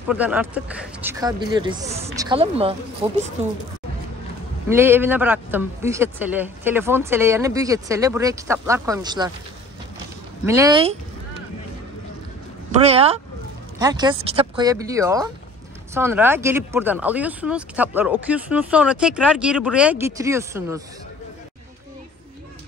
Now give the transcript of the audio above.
Buradan artık çıkabiliriz. Çıkalım mı? Wo bist du? Mile'yi evine bıraktım. Bücherzelle. Telefonzelle yerine Bücherzelle. Buraya kitaplar koymuşlar. Miley. Buraya herkes kitap koyabiliyor. Sonra gelip buradan alıyorsunuz. Kitapları okuyorsunuz. Sonra tekrar geri buraya getiriyorsunuz.